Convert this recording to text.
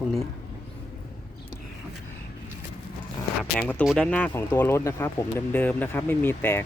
วกนี้ แผงประตูด้านหน้าของตัวรถนะครับ ผมเดิมๆนะครับ ไม่มีแตก